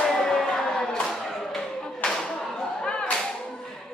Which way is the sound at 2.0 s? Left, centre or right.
Left.